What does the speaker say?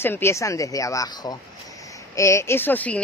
Empiezan desde abajo. Eso significa